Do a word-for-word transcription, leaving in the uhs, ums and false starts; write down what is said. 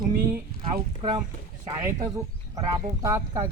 तुम्ही हा उपक्रम शाळेतच राबवतात का?